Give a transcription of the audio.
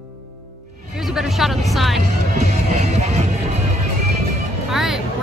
Here's a better shot of the sign. All right,